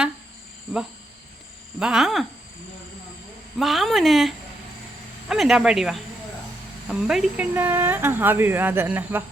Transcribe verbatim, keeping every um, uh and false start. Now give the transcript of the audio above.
വാ വാ വാ മോനെ, അമ്മേന്റെ അമ്പാടി വാ. അമ്പടിക്കണ്ട. ആ ആ വീഴ, അതന്നെ, വാ.